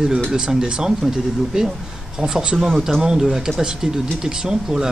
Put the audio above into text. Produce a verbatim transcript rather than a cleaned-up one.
Le, le cinq décembre, qui ont été développés. Renforcement notamment de la capacité de détection pour la